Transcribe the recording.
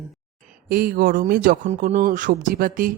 এই গরমে যখন কোনো সবজিপাতি।